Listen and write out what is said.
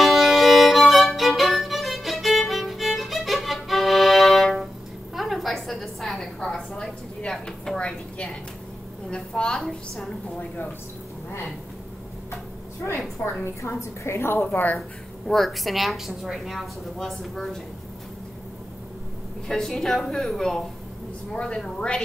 I don't know if I said the sign of the cross. I like to do that before I begin. In the Father, Son, Holy Ghost. Amen. It's really important we consecrate all of our works and actions right now to the Blessed Virgin, because you know who is more than ready.